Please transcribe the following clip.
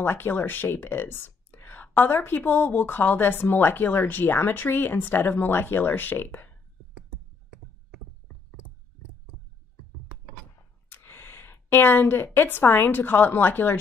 Molecular shape is. Other people will call this molecular geometry instead of molecular shape. And it's fine to call it molecular